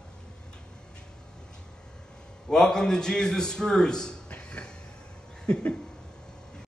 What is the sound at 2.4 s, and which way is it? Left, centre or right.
A man's voice, centre.